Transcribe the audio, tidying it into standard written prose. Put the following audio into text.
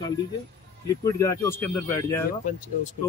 डाल दीजिए, लिक्विड जाके उसके अंदर बैठ जाएगा। तो।